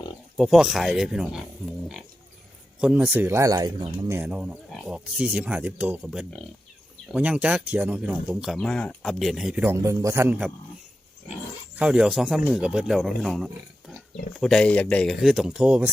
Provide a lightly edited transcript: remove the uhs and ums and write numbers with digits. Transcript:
บ่พอขายเลยพี่น้องหมู คนมาซื้อหลายๆ พี่น้อง นำแม่เราเนาะ ออก 40-50 โตก็เบิด บ่ยังจักเทื่อเนาะพี่น้อง ผมก็มาอัปเดตให้พี่น้องเบิ่งบ่ทันครับ คราวเดียว 2-3 มื้อก็เบิดแล้วเนาะพี่น้องเนาะ ผู้ใดอยากได้ก็คือต้องโทรมา